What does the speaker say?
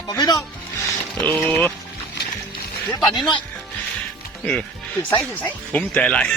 บอกพี่น้อง โอ้ ถือป่านนี้หน่อย เออ ถึงไซถึงไซ ผมใจไหล